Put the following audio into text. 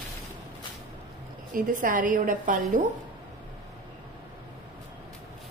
இது சாரியோட பல்லு.